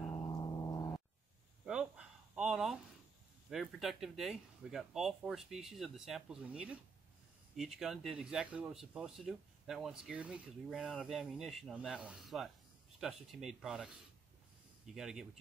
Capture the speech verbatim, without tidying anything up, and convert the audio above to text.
Well, all in all, very productive day. We got all four species of the samples we needed. Each gun did exactly what it was supposed to do. That one scared me because we ran out of ammunition on that one. But specialty made products, you gotta get what you